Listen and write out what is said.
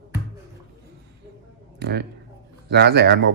Đấy. Giá rẻ hơn.